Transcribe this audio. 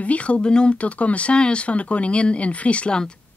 Wiegel benoemd tot commissaris van de Koningin in Friesland.